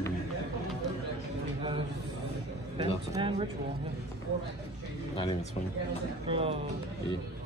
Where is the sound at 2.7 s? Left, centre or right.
Centre.